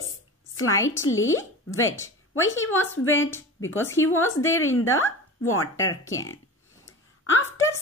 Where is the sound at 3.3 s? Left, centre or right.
Centre.